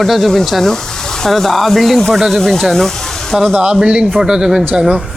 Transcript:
Photo చూపించాను, తర్వాత ఆ బిల్డింగ్ ఫోటో చూపించాను, తర్వాత ఆ బిల్డింగ్ ఫోటో చూపించాను.